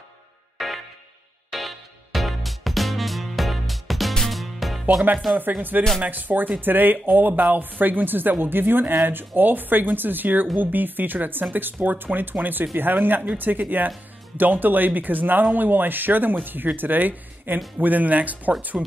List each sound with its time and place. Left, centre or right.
0.6 s music: centre
5.6 s speech: right